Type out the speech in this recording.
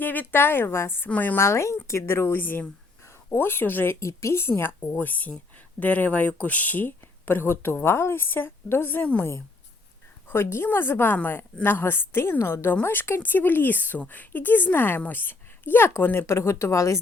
Я вітаю вас, мої маленькі друзі. Ось уже і пізня осінь. Дерева і кущі приготувалися до зими. Ходімо з вами на гостину до мешканців лісу і дізнаємось, як вони приготувались.